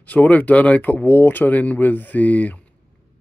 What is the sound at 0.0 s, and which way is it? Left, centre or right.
Speech, left.